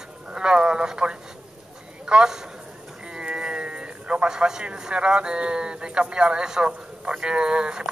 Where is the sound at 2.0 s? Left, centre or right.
Centre.